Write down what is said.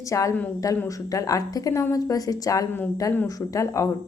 চাল, মুগ ডাল, মসুর ডাল। 8 থেকে 9 মাস বয়সে চাল, মুগ ডাল, মসুর ডাল, অহর।